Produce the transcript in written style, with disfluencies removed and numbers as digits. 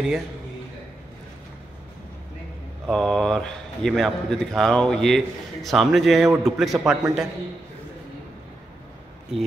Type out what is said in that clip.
Area. और ये मैं आपको जो दिखा रहा हूँ, ये सामने जो है वो डुप्लेक्स अपार्टमेंट है। ये।